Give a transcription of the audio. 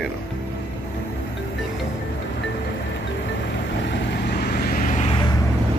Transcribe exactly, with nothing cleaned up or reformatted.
You know.